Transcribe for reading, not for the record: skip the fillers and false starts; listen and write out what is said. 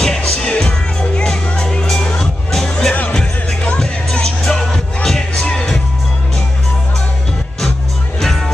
Catch it. Let me bless it like I'm back, just you know what the catch is.